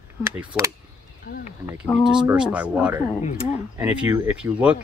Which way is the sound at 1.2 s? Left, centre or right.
Left.